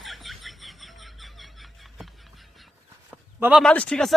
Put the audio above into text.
বাবা মালিশ ঠিক আছে?